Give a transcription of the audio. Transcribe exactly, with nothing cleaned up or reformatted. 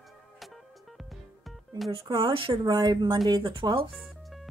Fingers crossed, should arrive Monday the twelfth.